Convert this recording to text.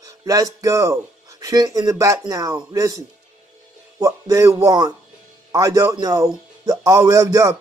Let's go. Shit in the back now. Listen. What they want, I don't know. They're all revved up.